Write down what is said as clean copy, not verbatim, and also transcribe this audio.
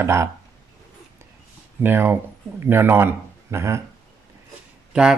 ระดาษ แนวนอนนะฮะ จาก